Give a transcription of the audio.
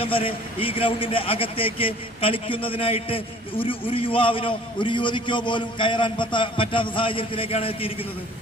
വരെ ഈ ഗ്രൗണ്ടിന്റെ അകത്തേക്ക് കളിക്കുന്നതിനായിട്ട് ഒരു യുവാവിനോ ഒരു യുവതിക്കോ പോലും കയറാൻ പറ്റാത്ത സാഹചര്യത്തിലേക്കാണ് എത്തിയിരിക്കുന്നത്.